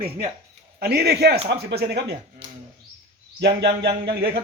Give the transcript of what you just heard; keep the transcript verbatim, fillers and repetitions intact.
นี่เนี่ยอันนี้ได้แค่ สามสิบเปอร์เซ็นต์นะครับเนี่ย ยังยังยังยังเหลือครับ